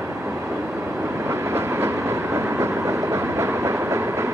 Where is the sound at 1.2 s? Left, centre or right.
Right.